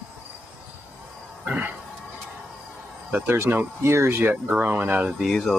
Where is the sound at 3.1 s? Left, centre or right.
Right.